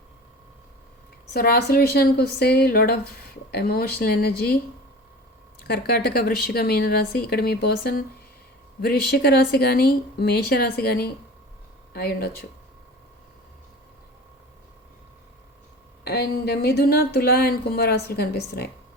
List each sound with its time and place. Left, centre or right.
1.3 s speech: left
5.6 s speech: left
16.0 s speech: left